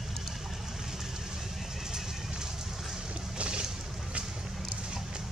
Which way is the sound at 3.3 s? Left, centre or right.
Right.